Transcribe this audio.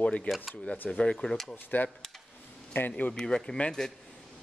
Water gets through. That's a very critical step, and it would be recommended.